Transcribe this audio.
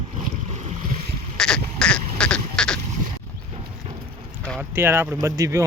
તો અત્યારે આપણે બધી ભેહું.